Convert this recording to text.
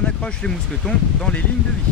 On accroche les mousquetons dans les lignes de vie.